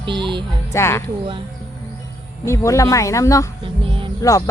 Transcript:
ปีค่ะ จ้ะ มีถั่ว มีผลไม้นำเนาะ แม่น รอบ